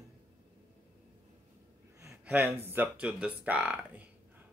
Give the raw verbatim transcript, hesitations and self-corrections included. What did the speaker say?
Hands up to the sky.